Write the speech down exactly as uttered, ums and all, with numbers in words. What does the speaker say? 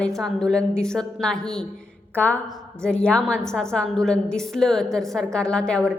आंदोलन दिसत नाही का? जर या माणसाचं आंदोलन दिसलं तर सरकारला त्यावर.